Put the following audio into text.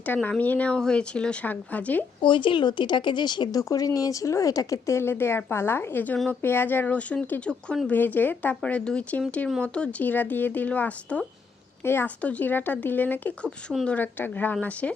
এটা নামিয়ে নেওয়া হয়েছিল শাক ভাজি। ওই যে লতিটাকে যে সেদ্ধ করে নিয়েছিল এটাকে তেলে দেওয়ার পালা। এজন্য পেঁয়াজ আর রসুন কিছুক্ষণ ভেজে তারপরে 2 চিমটির মতো জিরা দিয়ে দিল আস্ত। এই আস্ত জিরাটা দিলে নাকি খুব সুন্দর একটা ঘ্রাণ আসে।